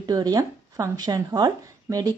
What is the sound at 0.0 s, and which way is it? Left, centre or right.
Speech, right.